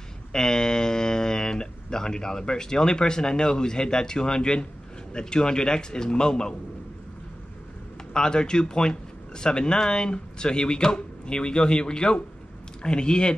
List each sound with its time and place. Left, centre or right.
0.3 s speech: centre
8.1 s speech: left